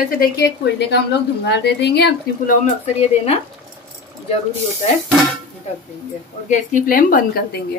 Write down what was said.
ऐसे देखिए कोयले का हम लोग धुंगार दे देंगे। अखनी पुलाव में अक्सर ये देना जरूरी होता है। ढक देंगे और गैस की फ्लेम बंद कर देंगे।